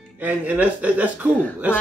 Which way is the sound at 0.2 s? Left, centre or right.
Right.